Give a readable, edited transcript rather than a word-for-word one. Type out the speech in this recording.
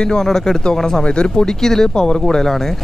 200 ഒക്കെ എടുത്ത് നോക്കണ സമയത്ത് ഒരു പൊടിക്ക് ഇതിൽ പവർ കൂടുതലാണ്.